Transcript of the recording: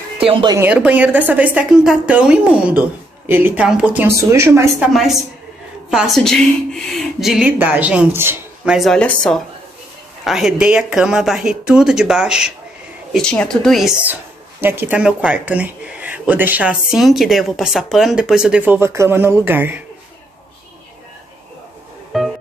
Tem um banheiro, o banheiro dessa vez até que não tá tão imundo. Ele tá um pouquinho sujo, mas tá mais fácil de lidar, gente. Mas olha só. Arredei a cama, varri tudo de baixo e tinha tudo isso. E aqui tá meu quarto, né? Vou deixar assim, que daí eu vou passar pano, depois eu devolvo a cama no lugar.